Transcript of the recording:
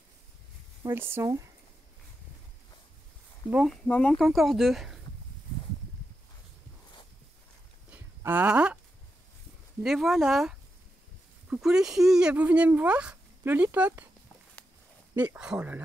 Où elles sont? Bon, il m'en manque encore deux. Ah, les voilà. Coucou les filles, vous venez me voir? Lollipop. Mais oh là là.